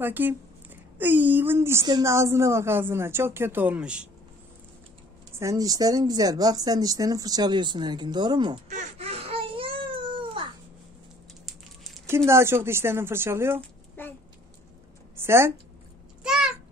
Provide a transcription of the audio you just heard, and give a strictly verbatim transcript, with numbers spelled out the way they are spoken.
Bakayım. Iy, bunun dişlerinin ağzına bak ağzına. Çok kötü olmuş. Sen dişlerin güzel. Bak sen dişlerini fırçalıyorsun her gün. Doğru mu? Kim daha çok dişlerini fırçalıyor? Ben. Sen? Da.